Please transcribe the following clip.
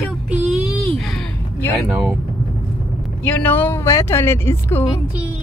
To pee. I know. You know where toilet in school? And